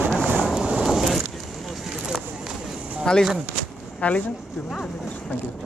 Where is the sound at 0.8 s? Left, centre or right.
Centre.